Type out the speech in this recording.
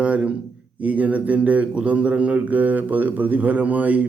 ഈ ജനത്തിന്റെ കുതന്ത്രങ്ങൾക്ക് പ്രതിഫലമായി.